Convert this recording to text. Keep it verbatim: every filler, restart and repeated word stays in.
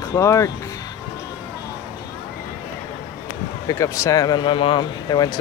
Clark. Pick up Sam and my mom. They went to